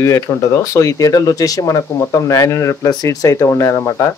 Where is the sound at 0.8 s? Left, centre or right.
Left.